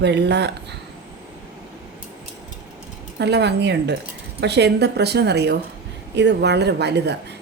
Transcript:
വെള്ള നല്ല ഭംഗിയുണ്ട്. പക്ഷേ എന്താ പ്രശ്നം എന്നറിയോ? ഇത് വളരെ വലുതാണ്.